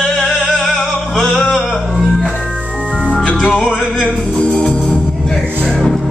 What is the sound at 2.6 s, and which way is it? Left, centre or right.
Organ, right.